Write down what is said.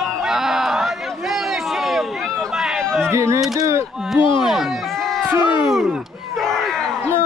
He's getting ready to do it. 1, 2, 3. No.